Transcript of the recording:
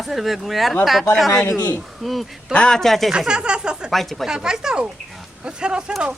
বেগুন আর আমার কপালে নাই নাকি? হুম। হ্যাঁ, আচ্ছা আচ্ছা আচ্ছা। আচ্ছা আচ্ছা আচ্ছা। পাইছি, পাইছি, পাইতো। ও, সেরো সেরো।